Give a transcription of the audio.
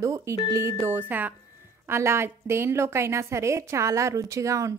ఇడ్లీ, దోశ అలా దేనిలోకైనా సరే చాలా రుచిగా ఉంటుంది.